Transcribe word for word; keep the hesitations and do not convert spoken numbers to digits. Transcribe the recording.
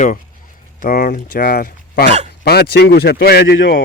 ત્રણ, ચાર, પાંચ, પાંચ સિંગુ છે તોય હજી જો.